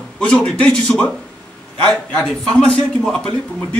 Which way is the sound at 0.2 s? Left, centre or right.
Centre.